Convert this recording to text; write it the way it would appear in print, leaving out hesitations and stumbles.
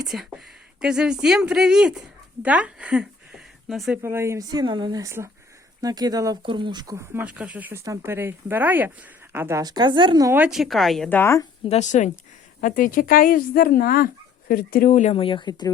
Каже, всім привіт! Да? Насипала їм сіно, нанесла, накидала в кормушку. Машка ще щось там перебирає, а Дашка зерно чекає, да? Дашунь? А ти чекаєш зерна. Хитрюля моя хитрюля.